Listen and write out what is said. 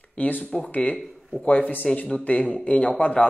Isso porque o coeficiente do termo n ao quadrado